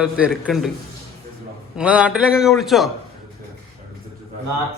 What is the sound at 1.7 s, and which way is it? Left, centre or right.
A man's voice, centre.